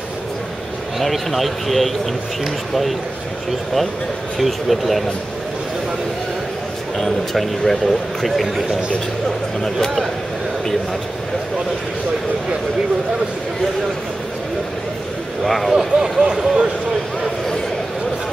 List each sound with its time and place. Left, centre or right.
0.9 s a man's voice: centre
4.4 s a man's voice: centre
7.0 s a man's voice: centre
15.4 s a man's voice: centre
15.7 s speech: centre